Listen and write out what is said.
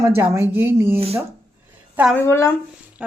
আমার জামাই গিয়েই নিয়ে এলো। তা আমি বললাম,